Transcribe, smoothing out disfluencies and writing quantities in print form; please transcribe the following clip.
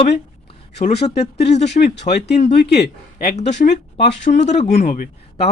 হবে? 1633.632কে 1.50 দ্বারা গুণ হবে।